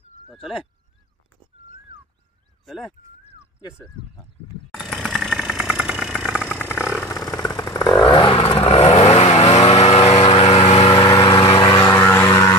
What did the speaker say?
तो चले चले। Yes sir. हाँ।